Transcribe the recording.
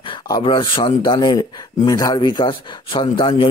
আপনার সন্তানের মেধার বিকাশ, সন্তান।